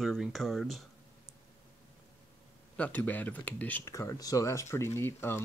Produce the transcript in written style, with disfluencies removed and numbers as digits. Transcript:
Serving cards. Not too bad of a conditioned card. So that's pretty neat.